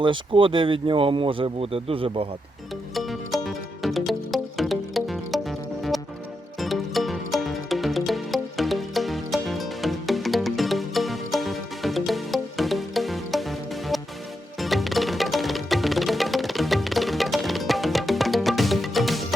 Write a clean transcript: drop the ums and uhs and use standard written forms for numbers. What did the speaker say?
Але шкоди від нього може бути дуже багато.